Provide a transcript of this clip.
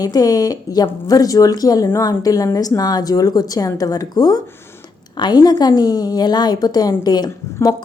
అయితే ఎవ్వరి జోలికి వెళ్ళను అంటిల్ అనేసి నా జోలికి వచ్చేంత వరకు. అయినా కానీ ఎలా అయిపోతాయంటే మొక్క.